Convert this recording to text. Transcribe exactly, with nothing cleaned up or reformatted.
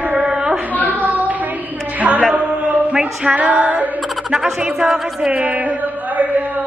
Vlog. My channel. Naka-shades ako kasi.